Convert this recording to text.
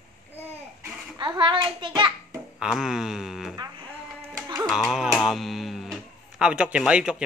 ឲ្យហងលេងតិច។ អំអំអើបញ្ចុកជាមីបញ្ចុក។